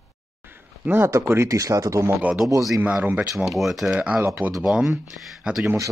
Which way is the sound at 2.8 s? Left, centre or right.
Right.